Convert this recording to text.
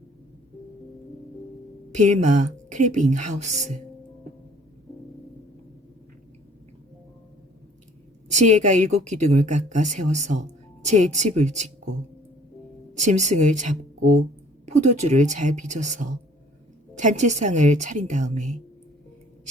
빌마 크레빙하우스. 지혜가 일곱 기둥을 깎아 세워서 제 집을 짓고 짐승을 잡고 포도주를 잘 빚어서 잔치상을 차린 다음에.